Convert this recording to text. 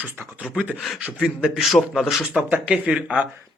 Щось так от робити, щоб він не пішов, треба щось там таке. А.